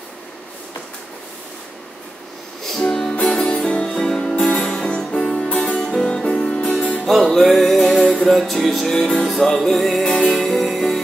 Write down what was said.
Alegra-te, Jerusalém.